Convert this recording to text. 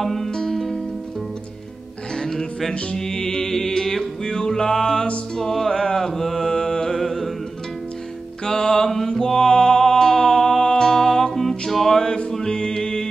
And friendship will last forever. Come walk joyfully.